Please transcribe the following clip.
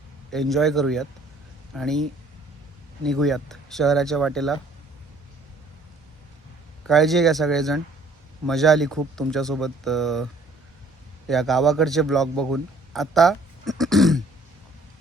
Enjoy करूयात आणि निघूयात शहराच्या वाटेला. काळजी घ्या सगळेजण. मजा आली खूप तुमच्यासोबत या गावाकडचे ब्लॉग बघून. आता.